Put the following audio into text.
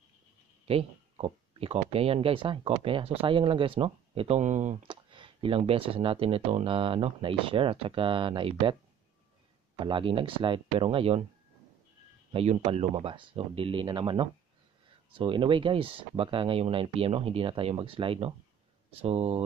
Okay, i-copy yan guys ha, i-copy yan. So sayang lang guys, no? Itong ilang beses natin ito na ano, na-share at saka na-bet. Palaging nag-slide, pero ngayon pa lumabas. So delay na naman, no? So anyway guys, baka ngayong 9 PM, no, hindi na tayo mag-slide, no? So